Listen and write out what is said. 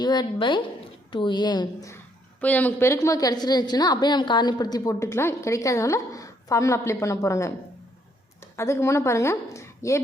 Divide by 2a. இப்போ நமக்கு பெருக்கும்போது கிடச்சிருந்துச்சுன்னா அப்படியே நம்ம காரணிப்படுத்தி போட்டுக்கலாம். கிடைக்காதனால ஃபார்முலா அப்ளை பண்ண போகிறோங்க. அதுக்கு முன்னே பாருங்கள், ஏ.